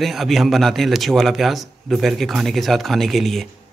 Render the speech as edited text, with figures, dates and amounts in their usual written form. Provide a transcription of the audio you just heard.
अभी हम बनाते हैं लच्छे वाला प्याज दोपहर के खाने के साथ खाने के लिए।